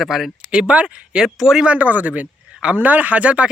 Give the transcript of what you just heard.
পারেন। এবার এর পরিমাণটা কত দেবেন? আপনার 1000 পাখি।